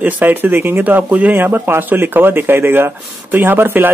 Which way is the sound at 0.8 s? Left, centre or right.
Right.